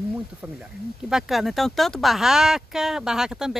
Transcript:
Muito familiar. Que bacana. Então, tanto barraca também.